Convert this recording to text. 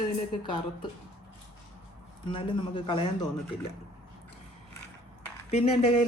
അതിനൊക്കെ കറുത്ത്, എന്നാലും നമുക്ക് കളയാൻ തോന്നത്തില്ല. പിന്നെ എന്റെ കയ്യിൽ.